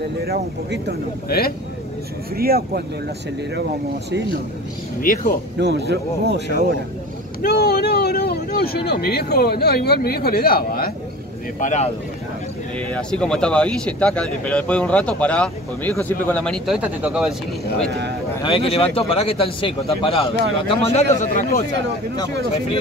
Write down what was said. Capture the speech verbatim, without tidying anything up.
Aceleraba un poquito, ¿no? ¿Eh? ¿Sufría cuando la acelerábamos así, no? ¿Mi viejo? No, yo, vos ahora. No, no, no, no, yo no. Mi viejo, no, igual mi viejo le daba, ¿eh? De parado. Eh, así como estaba Guille, está acá, pero después de un rato pará, porque mi viejo siempre con la manito esta te tocaba el cilindro, ¿viste? Una vez que levantó, pará que está en seco, está parado. Si lo estamos andando es otra cosa.